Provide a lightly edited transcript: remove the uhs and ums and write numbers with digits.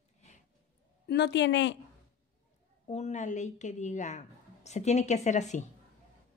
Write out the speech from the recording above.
No tiene una ley que diga, se tiene que hacer así.